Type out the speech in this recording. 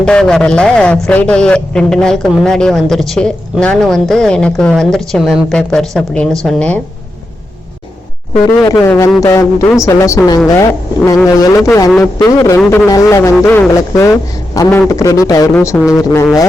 Sunday வரலை, Friday 2 நாளுக்கு முன்னாடியே வந்துருச்சு. நானும் வந்து எனக்கு வந்துருச்சு மேம் பேப்பர்ஸ் அப்படின்னு சொன்னேன். கொரியர் வந்ததும் சொல்ல சொன்னாங்க. நாங்கள் எழுதி அனுப்பி 2 நாளில் வந்து உங்களுக்கு அமௌண்ட் கிரெடிட் ஆயிரும்னு சொல்லியிருந்தாங்க.